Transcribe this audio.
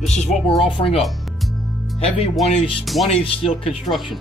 This is what we're offering up. Heavy 1/8 steel construction.